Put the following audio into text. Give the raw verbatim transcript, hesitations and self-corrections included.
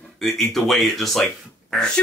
It, it, the way it just like.